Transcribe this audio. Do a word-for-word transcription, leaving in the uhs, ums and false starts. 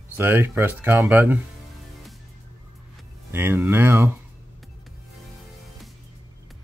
So press the com button, and now.